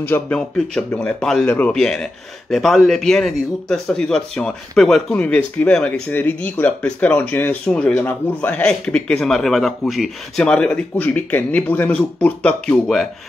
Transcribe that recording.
Ci abbiamo più, ci abbiamo le palle proprio piene, le palle piene di tutta questa situazione. Poi qualcuno mi scriveva che siete ridicoli, a Pescara non c'è nessuno, c'è una curva, ecco perché siamo arrivati a così, siamo arrivati così perché ne potremmo sopportare più.